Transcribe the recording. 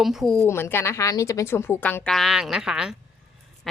มพูเหมือนกันนะคะ นี่จะเป็นชมพูกลางๆนะคะ